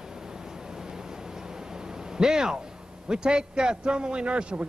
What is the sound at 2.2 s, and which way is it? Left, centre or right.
A man's voice, right.